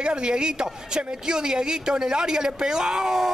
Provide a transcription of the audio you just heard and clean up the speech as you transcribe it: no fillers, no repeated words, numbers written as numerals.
Llegar Dieguito, se metió Dieguito en el área, le pegó.